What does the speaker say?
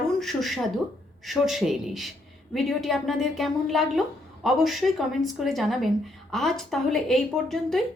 দারুণ সুস্বাদু সর্ষে ইলিশ। ভিডিওটি আপনাদের কেমন লাগলো অবশ্যই কমেন্টস করে জানাবেন। আজ তাহলে এই পর্যন্তই।